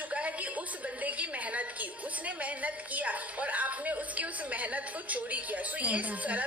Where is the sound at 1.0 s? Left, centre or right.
Right.